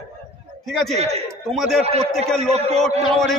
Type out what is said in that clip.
ঠিক আছে, তোমাদের প্রত্যেকের লক্ষ্য টাওয়ারে।